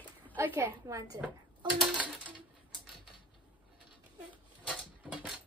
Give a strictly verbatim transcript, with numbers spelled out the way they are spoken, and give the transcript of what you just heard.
Okay, one, two. Oh no.